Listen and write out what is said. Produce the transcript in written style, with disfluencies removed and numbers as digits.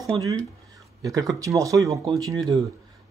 Fondu. Il y a quelques petits morceaux, ils vont continuer de,